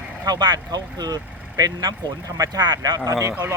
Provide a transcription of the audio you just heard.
เข้าบ้านเขาคือเป็นน้ำฝนธรรมชาติแล้วตอนนี้เขา